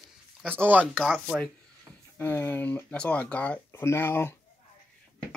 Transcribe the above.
That's all I got for now.